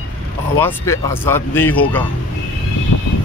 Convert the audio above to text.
आवाज़ पे आज़ाद नहीं होगा।